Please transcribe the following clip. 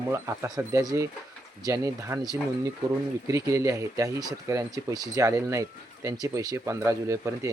त्यामुळं आता सध्या जे ज्यांनी धानची नोंदणी करून विक्री केलेली आहे त्याही शेतकऱ्यांचे पैसे जे आलेले नाहीत त्यांचे पैसे 15 जुलैपर्यंत.